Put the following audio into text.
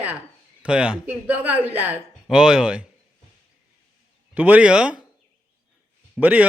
थंय. ती दोघा विलास. होय होय, तू बरी ह, बरी.